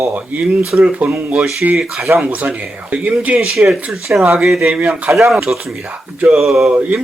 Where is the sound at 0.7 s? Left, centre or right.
Right.